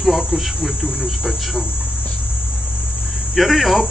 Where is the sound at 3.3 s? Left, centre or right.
Centre.